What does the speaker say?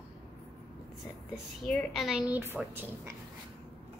Set this here, and I need 14 now.